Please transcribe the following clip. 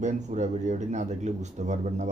পুরো ভিডিওটি না দেখলে বুঝতে পারবেন না।